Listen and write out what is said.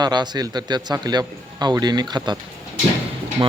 चारा असेल तर त्या चकल्या आवडीने खातात.